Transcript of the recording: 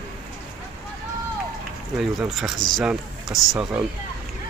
Iwdan qa xezzan, qa ssaɣen.